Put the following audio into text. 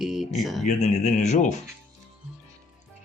I C. Jeden jedyny żółw.